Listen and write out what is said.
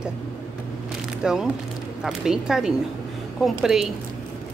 Então, tá bem carinho. Comprei.